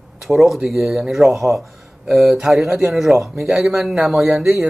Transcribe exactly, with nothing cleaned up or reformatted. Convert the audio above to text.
طرق دیگه، یعنی راه ها، طریقت یعنی راه. می‌گه اگه من نماینده یه.